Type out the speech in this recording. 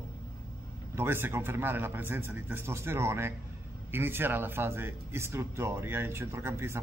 Dovesse confermare la presenza di testosterone, inizierà la fase istruttoria e il centrocampista.